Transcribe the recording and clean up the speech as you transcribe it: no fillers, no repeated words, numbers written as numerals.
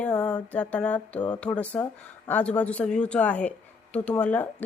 जाताना थोडंसं आजूबाजूचा व्ह्यू जो आहे तो तुम्हाला.